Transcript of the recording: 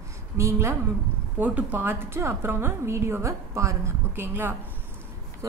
நீங்களாக போட்டு பார்த்துட்டு அப்புறமா வீடியோவை பாருங்கள், ஓகேங்களா? ஸோ.